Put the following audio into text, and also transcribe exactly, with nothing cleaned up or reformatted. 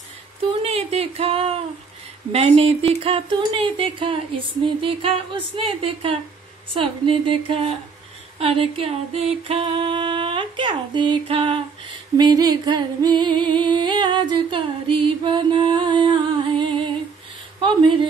तूने देखा, मैंने देखा, तूने देखा, इसने देखा, उसने देखा, सबने देखा। अरे क्या देखा, क्या देखा, मेरे घर में आज कारी बनाया है। ओ मेरे।